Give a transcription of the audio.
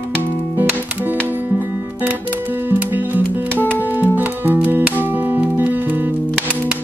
(no speech)